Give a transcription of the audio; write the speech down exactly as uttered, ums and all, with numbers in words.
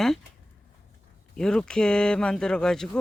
이렇게 만들어 가지고.